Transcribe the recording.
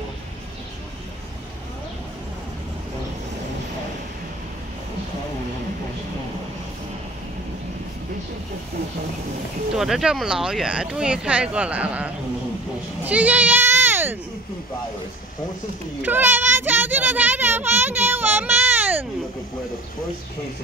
躲着这么老远，终于开过来了。徐学渊，出来把抢救的财产还给我们！